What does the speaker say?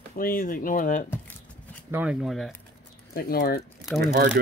Please ignore that. Don't ignore that. Ignore it. Don't ignore it.